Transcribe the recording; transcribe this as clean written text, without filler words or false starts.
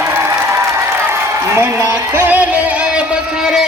मनातले ऐब सारे.